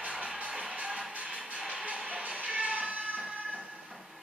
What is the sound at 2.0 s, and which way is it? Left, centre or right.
Music, right.